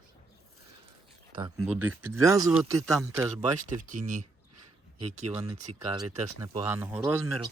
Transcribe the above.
Так, буду їх підв'язувати там теж, бачите, в тіні, які вони цікаві, теж непоганого розміру.